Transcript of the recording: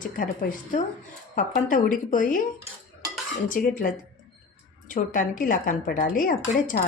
కనిపిస్తూ పప్పు అంతా ఉడికిపోయి మంచిగా ఇట్లా చూడటానికి ఇలా కనపడాలి. అప్పుడే చాలా.